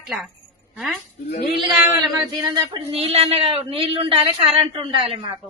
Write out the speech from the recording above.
అట్లా నీళ్లు కావాలి మాకు. దినం తప్పటి నీళ్ళు అన్న నీళ్లు ఉండాలి, కరెంట్ ఉండాలి మాకు.